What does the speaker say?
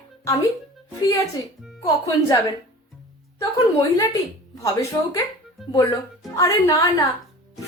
আমি ফ্রি আছি, কখন যাবেন? তখন মহিলাটি ভবেশবাবুকে বলল, আরে না না,